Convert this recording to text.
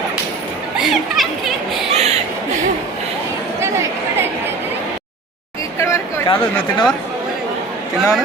కాదు, నువ్వు తిన్నావా? తిన్నావా?